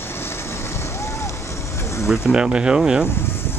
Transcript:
Whipping down the hill, yeah.